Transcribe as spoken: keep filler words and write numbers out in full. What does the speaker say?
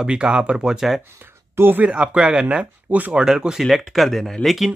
अभी कहाँ पर पहुंचा है। तो फिर आपको क्या करना है, उस ऑर्डर को सिलेक्ट कर देना है। लेकिन